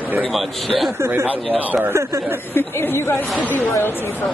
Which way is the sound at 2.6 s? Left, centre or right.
Left.